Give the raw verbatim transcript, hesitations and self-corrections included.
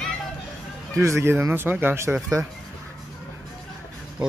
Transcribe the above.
Düz də gedəndən sonra qarşı tərəfdə.